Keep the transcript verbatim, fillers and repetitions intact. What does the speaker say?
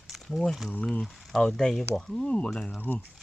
โอ้ย ดอกหนึง เอาได้อยู่บ่ โอ้บ่ได้ครับผม